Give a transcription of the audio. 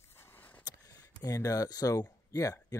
And so, yeah, you